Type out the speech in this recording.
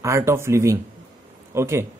Art of Living, okay.